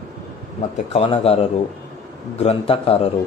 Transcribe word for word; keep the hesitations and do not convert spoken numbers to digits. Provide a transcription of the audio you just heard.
ಮತ್ತು ಕವನಗಾರರು, ಗ್ರಂಥಕಾರರು.